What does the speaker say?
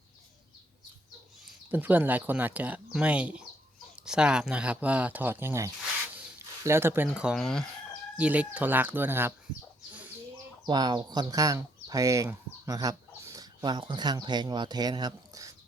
เพื่อนๆหลายคนอาจจะไม่ ทราบนะครับว่าถอดยังไง แล้วถ้าเป็นของ อีเล็กโทลักด้วยนะครับ วาล์วค่อนข้างแพงนะครับ วาล์วค่อนข้างแพงวาล์วแท้นะครับ